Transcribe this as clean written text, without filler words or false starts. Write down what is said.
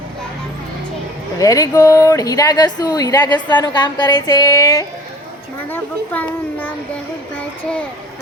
Very good. હીરા ઘસવું, હીરા ઘસવાનું કામ કરે છે. મારા પપ્પાનું નામ દેહુલભાઈ છે.